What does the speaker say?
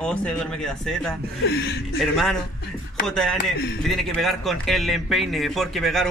O se duerme queda Z. Hermano, JN le tiene que pegar con el empeine porque pegar.